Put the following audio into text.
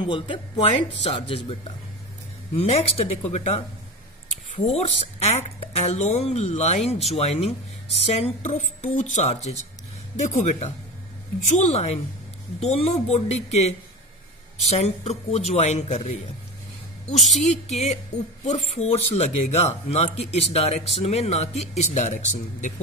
बोलते हैं point charges बेटा। नेक्स्ट देखो बेटा, force act along line joining centre of two charges. देखो बेटा, जो लाइन दोनों बॉडी के सेंटर को ज्वाइन कर रही है उसी के ऊपर फोर्स लगेगा, ना कि इस डायरेक्शन में, ना कि इस डायरेक्शन में। देखो।